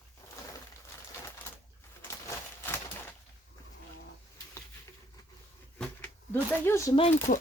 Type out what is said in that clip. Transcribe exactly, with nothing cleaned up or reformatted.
Додаю жменьку.